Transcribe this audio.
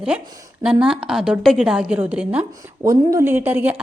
ನನ್ನ ದೊಡ್ಡ ಗಿಡ ಆಗಿರೋದ್ರಿಂದ 1 ಲೀಟರ್ಗೆ.